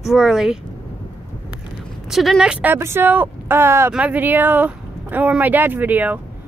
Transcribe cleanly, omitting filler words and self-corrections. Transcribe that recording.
Roarly. So the next episode, my video, or my dad's video,